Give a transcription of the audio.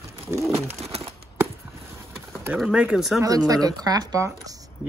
Ooh. They were making something That looks like a craft box.